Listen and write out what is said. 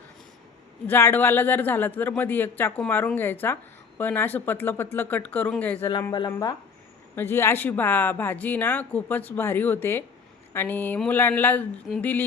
जाडवाला जर झाला तर मध्ये एक चाकू मारून घ्यायचा, पण असं पतलं पतलं कट करून घ्यायचं, लांबा लांबा. म्हणजे अशी भाजी ना खूपच भारी होते आणि मुलांना दिली.